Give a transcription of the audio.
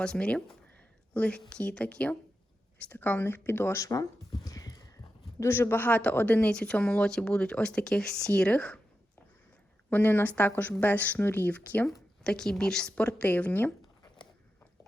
Розмірів. Легкі такі. Ось така у них підошва. Дуже багато одиниць у цьому лоті будуть ось таких сірих. Вони у нас також без шнурівки, такі більш спортивні.